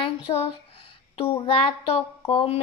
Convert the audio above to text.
Tu gato come.